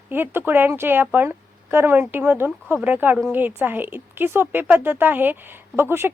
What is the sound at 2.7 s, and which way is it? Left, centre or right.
Speech, right.